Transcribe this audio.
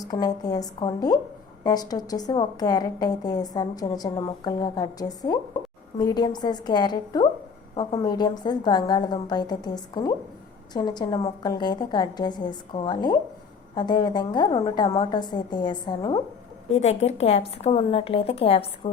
అయితే వేసుకోండి. నెక్స్ట్ వచ్చేసి ఒక క్యారెట్ అయితే వేసాను, చిన్న చిన్న ముక్కలుగా కట్ చేసి. Medium size carrot, ఒక మీడియం సైజ్ బంగాళదుంప అయితే తీసుకుని చిన్న చిన్న ముక్కలుగా అయితే కట్ చేసి వేసుకోవాలి. అదేవిధంగా 2 టమాటోస్ అయితే వేసాను. మీ దగ్గర క్యాప్సికమ్ ఉన్నట్లయితే క్యాప్సికమ్.